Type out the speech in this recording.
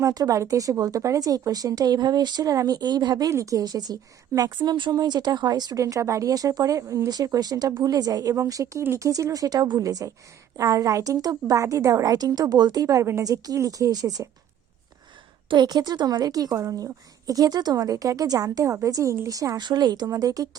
মাত্র বাড়িতে এসে বলতে পারে যে এই কোয়েশ্চেনটা এইভাবে এসেছিলো আর আমি এইভাবেই লিখে এসেছি। ম্যাক্সিমাম সময় যেটা হয়, স্টুডেন্টরা বাড়ি আসার পরে ইংলিশের কোয়েশ্চেনটা ভুলে যায় এবং সে কী লিখেছিল সেটাও ভুলে যায়। আর রাইটিং তো বাদই দাও, রাইটিং তো বলতেই পারবে না যে কী লিখে এসেছে। তো এক্ষেত্রে তোমাদের কী করণীয়? এক্ষেত্রে তোমাদেরকে আগে জানতে হবে যে ইংলিশে আসলেই তোমাদেরকে